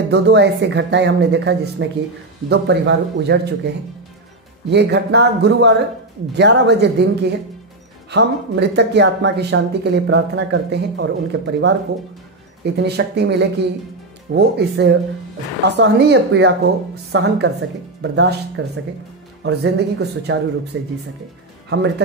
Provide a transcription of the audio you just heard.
दो दो ऐसी घटनाएं हमने देखा जिसमें कि दो परिवार उजड़ चुके हैं। ये घटना गुरुवार 11 बजे दिन की है। हम मृतक की आत्मा की शांति के लिए प्रार्थना करते हैं और उनके परिवार को इतनी शक्ति मिले कि वो इस असहनीय पीड़ा को सहन कर सके, बर्दाश्त कर सके और ज़िंदगी को सुचारू रूप से जी सके। हम मृतक।